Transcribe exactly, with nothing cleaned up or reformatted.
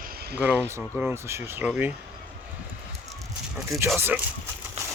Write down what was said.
Gorąco, gorąco się już robi. A tymczasem.